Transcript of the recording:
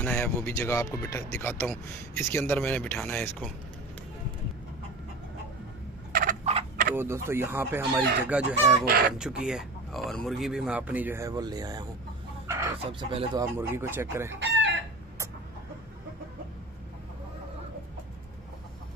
है वो भी जगह आपको दिखाता हूँ। इसके अंदर मैंने बिठाना है इसको। तो दोस्तों यहाँ पे हमारी जगह जो है वो बन चुकी है और मुर्गी भी मैं अपनी जो है वो ले आया हूँ। तो सबसे पहले तो आप मुर्गी को चेक करें।